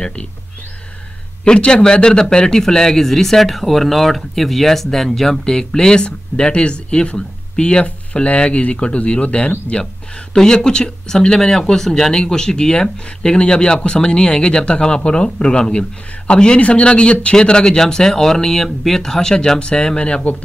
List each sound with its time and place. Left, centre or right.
0.0 s speech: left
1.4 s a man's voice: centre